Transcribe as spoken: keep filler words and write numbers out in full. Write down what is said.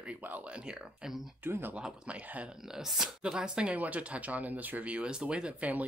Very well in here. I'm doing a lot with my head in this. The last thing I want to touch on in this review is the way that Family